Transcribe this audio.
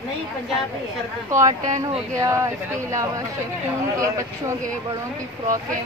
Cotton हो गया, इसके अलावा शिफॉन के बच्चों के बड़ों की फ्रॉकें।